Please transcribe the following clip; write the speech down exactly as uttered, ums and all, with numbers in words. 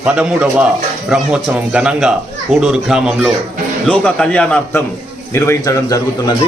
పదమూడవ బ్రహ్మోత్సవం ఘనంగా పూడూరు గ్రామంలో లోక కళ్యాణార్థం నిర్వహించడం జరుగుతున్నది.